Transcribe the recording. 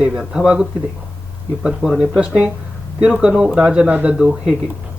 ವ್ಯರ್ಥವಾಗುತ್ತಿದೆ. 23ನೇ ಪ್ರಶ್ನೆ, ತಿರುಕನು ರಾಜನಾದದ್ದು ಹೇಗೆ?